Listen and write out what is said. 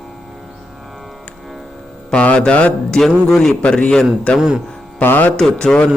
ಪಾದಾದ್ಯಂಗುಲಿ ಪರ್ಯಂತಂ ಪಾತು.